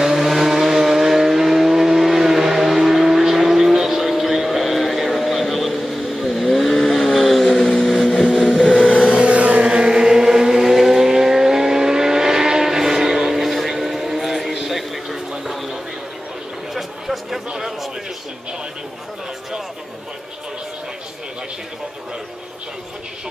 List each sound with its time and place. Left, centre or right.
0.0 s vehicle: centre
9.1 s chant: right; by 15.8 s centre
16.7 s a sound: centre